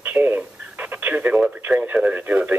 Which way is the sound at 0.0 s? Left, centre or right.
Right.